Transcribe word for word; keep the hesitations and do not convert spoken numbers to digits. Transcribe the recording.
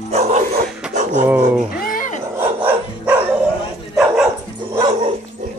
Whoa.